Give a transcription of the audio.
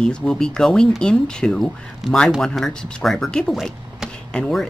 These will be going into my 100 subscriber giveaway. And we're